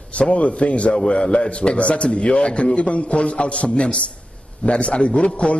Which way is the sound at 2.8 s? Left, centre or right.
Left.